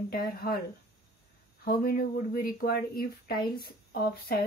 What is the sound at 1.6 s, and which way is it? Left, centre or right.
Speech, left.